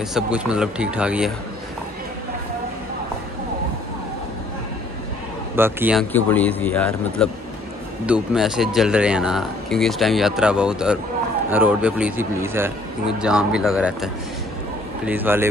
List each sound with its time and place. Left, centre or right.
0.1 s speech: centre
5.6 s speech: centre